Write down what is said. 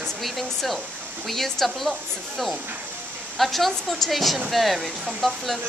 Weaving silk. We used up lots of film. Our transportation varied from buffalo.